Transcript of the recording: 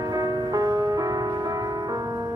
(no speech)